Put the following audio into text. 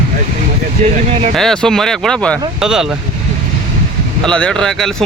ಏ ಸುಮ್ಮ ಮರ್ಯಾಕ ಬಿಡಪ್ಪ, ಹೌದಲ್ಲ? ಅಲ್ಲ, ಅದೇಟ್ರ ಯಾಕಲ್ಲಿ.